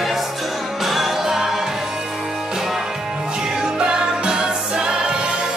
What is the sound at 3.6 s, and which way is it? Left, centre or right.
Music, centre.